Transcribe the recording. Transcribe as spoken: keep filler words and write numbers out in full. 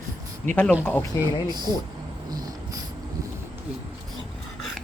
นี่พัดลมก็โอเคเลยเลยกูด